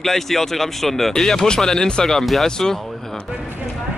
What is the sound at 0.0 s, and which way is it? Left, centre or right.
Speech, centre.